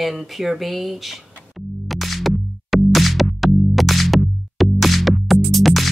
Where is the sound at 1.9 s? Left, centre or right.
Centre.